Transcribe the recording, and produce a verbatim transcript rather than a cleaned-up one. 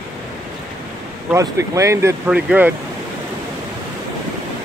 Rustic Lane did pretty good.